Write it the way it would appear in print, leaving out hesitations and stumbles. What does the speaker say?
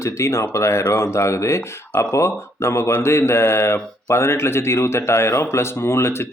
40,000 ரூபா வந்து ஆகுது. அப்போது நமக்கு வந்து இந்த 18,28,000 ப்ளஸ் 3 லட்சத்தி.